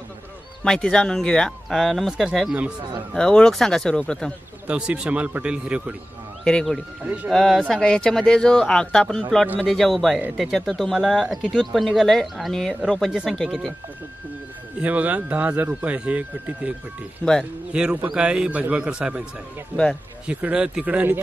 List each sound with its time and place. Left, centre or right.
0.7 s speech: centre
3.2 s speech: centre
4.6 s speech: centre
6.4 s speech: centre
14.8 s speech: centre
17.2 s speech: centre
17.7 s speech: centre
20.2 s speech: centre